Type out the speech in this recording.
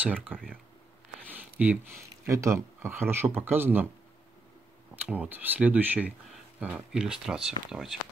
Церковью. И это хорошо показано вот в следующей иллюстрации. Давайте.